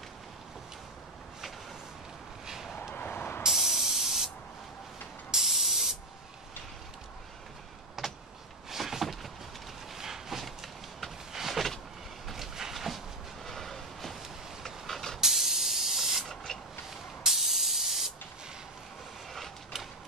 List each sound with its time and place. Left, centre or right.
2.4 s vehicle: centre
2.9 s vehicle: left
3.4 s spray: centre
5.3 s spray: centre
8.0 s vehicle: centre
8.6 s a sound: centre
10.4 s power windows: centre
12.3 s vehicle: centre
13.5 s a sound: centre
14.6 s vehicle: centre
15.1 s spray: centre
16.5 s vehicle: centre
16.9 s spray: centre